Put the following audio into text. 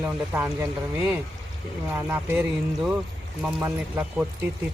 ఉండే తాంజెండర్మి, నా పేరు ఇందు, మమ్మల్ని ఇట్లా కొట్టి.